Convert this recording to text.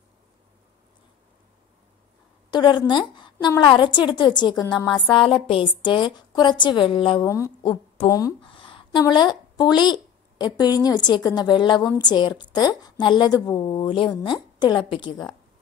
തുടർന്ന് നമ്മൾ അരച്ചെടുത്ത് വെച്ചേക്കുന്ന മസാല പേസ്റ്റ്, കുറച്ച് വെള്ളവും ഉപ്പും നമ്മൾ പുളി പിഴിഞ്ഞു വെച്ചേക്കുന്ന വെള്ളവും ചേർത്ത് നല്ലതുപോലെ ഒന്ന് തിളപ്പിക്കുക.